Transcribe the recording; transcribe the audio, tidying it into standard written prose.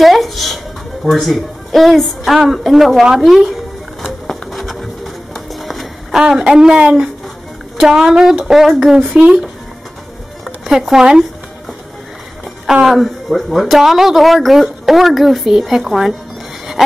Stitch. Where is he? Is in the lobby. And then Donald or Goofy, pick one. What? Donald or Goofy, pick one.